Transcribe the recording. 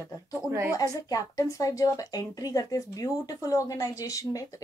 तो उनको as a captain wife जब आप एंट्री करते हैं इस ब्यूटीफुल ऑर्गेनाइजेशन में, तो।